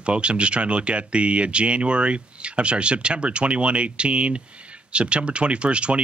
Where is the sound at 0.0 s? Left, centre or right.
Right.